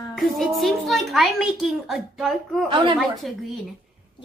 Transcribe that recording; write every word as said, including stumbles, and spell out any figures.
Because it seems like I'm making a darker or lighter green.